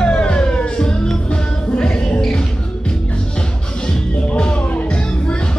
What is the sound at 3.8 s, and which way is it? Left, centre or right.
Music, left.